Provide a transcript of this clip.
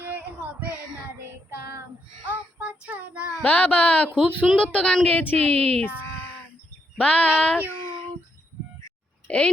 হবে না রে কাম অপা ছাড়া। বাবা, খুব সুন্দর তো গান গেয়েছিস। বা। এই।